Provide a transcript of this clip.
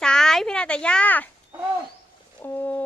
ใช่พี่นาตยา โอ้